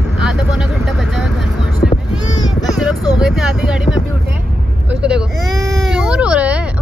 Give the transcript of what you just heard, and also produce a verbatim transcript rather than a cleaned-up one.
आधा पौना घंटा बचा है घर पहुंचने में। बच्चे लोग सो गए थे आधी गाड़ी में, अभी उठे। उसको देखो क्यों रो रहा है।